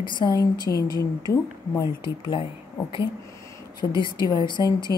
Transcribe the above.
Sign change into multiply. Okay, so this divide sign change.